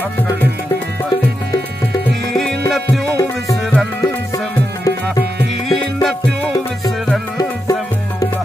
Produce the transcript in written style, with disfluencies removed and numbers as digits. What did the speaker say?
اکڙيون ڀريون. ڪين ٿيون وسرن سي مون کان، ڪين ٿيون وسرن سي مون کان.